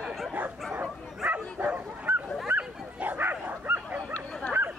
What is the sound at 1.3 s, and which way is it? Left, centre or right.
Bow-wow, right.